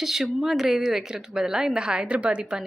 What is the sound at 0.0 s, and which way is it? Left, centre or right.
Speech, centre.